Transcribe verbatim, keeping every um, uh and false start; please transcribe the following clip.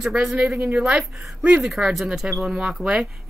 Are resonating in your life, leave the cards on the table and walk away.